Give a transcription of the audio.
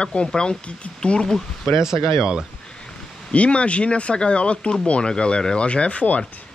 Comprar um kit turbo para essa gaiola. Imagina essa gaiola turbona, galera, ela já é forte.